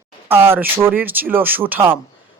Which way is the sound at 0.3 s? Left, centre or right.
Right.